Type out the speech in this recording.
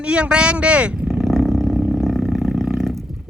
เอียงแรงเด้